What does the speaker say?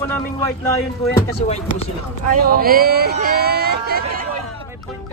Po naming white lion po yan kasi white po sila. Ay, oo. Eh.